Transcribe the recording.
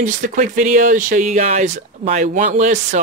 Just a quick video to show you guys my want list. So